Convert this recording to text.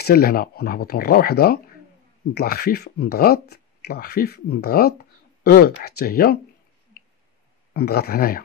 حتى لهنا ونهبط مرة واحدة، نطلع خفيف نضغط، نطلع خفيف نضغط، E حتى هي نضغط هنايا.